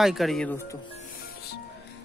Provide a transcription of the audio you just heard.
करिए दोस्तों।